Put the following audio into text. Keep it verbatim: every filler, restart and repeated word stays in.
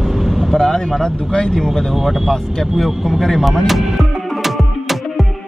අපරාධේ මටත් දුකයි ඉතින්, මොකද ඕවට පස් කැපුවේ ඔක්කොම කරේ මමනේ.